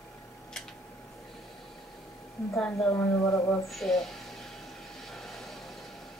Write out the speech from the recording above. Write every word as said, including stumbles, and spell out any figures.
Sometimes I wonder what it was too.